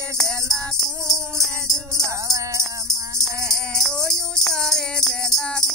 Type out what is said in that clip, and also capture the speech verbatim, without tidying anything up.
बेला कौन झुलावे मने, ओ यू थारे बेला।